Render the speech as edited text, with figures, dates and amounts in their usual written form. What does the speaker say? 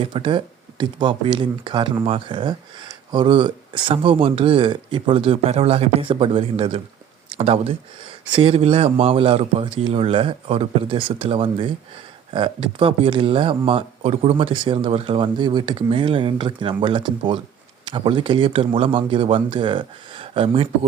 ஏற்பட்ட டித்வா புயலின் காரணமாக ஒரு சம்பவம் ஒன்று இப்பொழுது பரவலாக பேசப்பட்டு வருகின்றது. அதாவது சேருவில மாவிலாறு பகுதியில் உள்ள ஒரு பிரதேசத்தில் வந்து டித்வா புயலில் ஒரு குடும்பத்தை சேர்ந்தவர்கள் வந்து வீட்டுக்கு மேலே நின்றிருக்கணும் வெள்ளத்தின் போது. அப்பொழுது ஹெலிகாப்டர் மூலம் அங்கிருந்து வந்து மீட்பு.